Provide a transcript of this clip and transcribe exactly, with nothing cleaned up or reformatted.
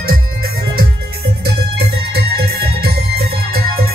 (no speech)